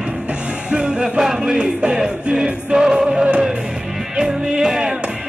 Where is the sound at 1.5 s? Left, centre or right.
Right.